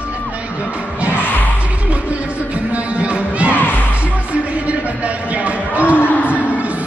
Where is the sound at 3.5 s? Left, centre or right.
Left.